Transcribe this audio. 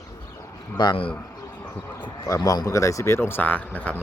บาง หม่องเพิ่นก็ได้ 11 องศานะครับ